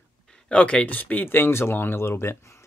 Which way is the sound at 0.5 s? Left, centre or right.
Centre.